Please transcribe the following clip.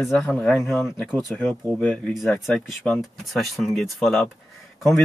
Sachen reinhören, eine kurze Hörprobe. Wie gesagt, seid gespannt. In 2 Stunden geht's voll ab. Kommen wir